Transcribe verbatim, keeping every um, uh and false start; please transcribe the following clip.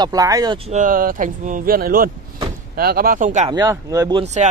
Tập lái cho thành viên này luôn. Đó, các bác thông cảm nhá, người buôn xe.